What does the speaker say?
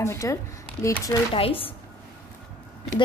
Diameter lateral ties. The